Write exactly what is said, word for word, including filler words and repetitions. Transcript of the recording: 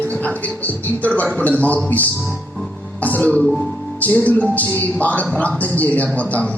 అందుకే దీంతో పట్టుకుంటుంది మౌత్ పీస్. అసలు చేతులుంచి బాగా ప్రార్థన చేయలేకపోతాము.